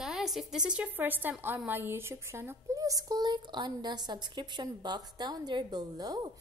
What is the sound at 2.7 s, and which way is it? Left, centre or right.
A woman's voice, right.